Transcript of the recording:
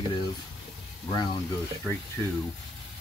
Negative ground goes straight to